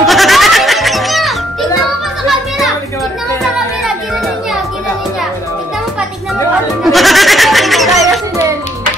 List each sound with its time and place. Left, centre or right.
0.0 s music: centre
6.8 s music: centre